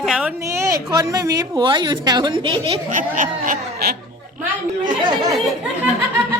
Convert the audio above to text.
แถวนี้ คนไม่มีผัวอยู่แถวนี้ ไม่มี